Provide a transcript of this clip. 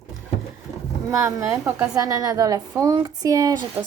Mamy pokazane na dole funkcje, że to